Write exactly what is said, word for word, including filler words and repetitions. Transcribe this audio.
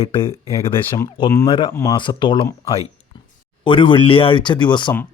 ഏകദേശം ഒന്നര മാസത്തോളം ആയി. ഒരു വെള്ളിയാഴ്ച ദിവസം.